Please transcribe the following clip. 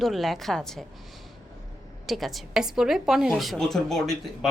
লেখা আছে, ঠিক আছে। প্রাইস পড়বে 1500। বছর বডিতে।